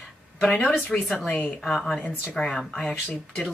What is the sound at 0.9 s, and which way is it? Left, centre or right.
Speech, centre.